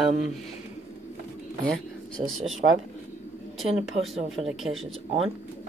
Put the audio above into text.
Yeah, so subscribe, turn the post notifications on.